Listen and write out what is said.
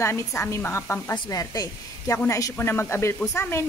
Gamit sa aming mga pampaswerte. Kaya kung nais po na mag-avail po sa amin,